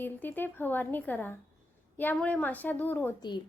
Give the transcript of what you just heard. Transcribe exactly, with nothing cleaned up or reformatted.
तिथे फवारणी करा, यामुळे माशा दूर होतील.